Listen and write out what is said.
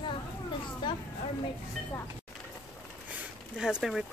The stuff are mixed up. The husband.